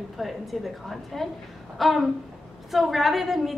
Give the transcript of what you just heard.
Put into the content. So rather than me